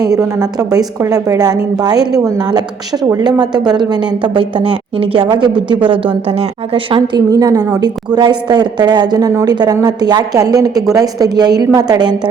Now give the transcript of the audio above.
ಇರು, ನನ್ನ ಹತ್ರ ಬೈಸ್ಕೊಳ್ಳೇಬೇಡ, ನಿನ್ ಬಾಯಲ್ಲಿ ಒಂದ್ ನಾಲ್ಕು ಅಕ್ಷರ ಒಳ್ಳೆ ಮಾತೆ ಬರಲ್ವೇನೆ ಅಂತ ಬೈತಾನೆ. ನಿನಗೆ ಯಾವಾಗ ಬುದ್ಧಿ ಬರೋದು ಅಂತಾನೆ. ಆಗ ಶಾಂತಿ ಮೀನಾನ ನೋಡಿ ಗುರಾಯಿಸ್ತಾ ಇರ್ತಾಳೆ. ಅದನ್ನ ನೋಡಿದ ರಂಗನಾಥ್, ಯಾಕೆ ಅಲ್ಲೇನಕ್ಕೆ ಗುರಾಯಿಸ್ತಾ ಇದೀಯಾ, ಇಲ್ಲಿ ಮಾತಾಡೆ ಅಂತ.